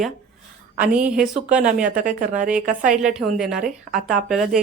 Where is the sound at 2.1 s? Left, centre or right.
Right.